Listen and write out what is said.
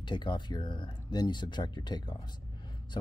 Take off your, then you subtract your takeoffs. So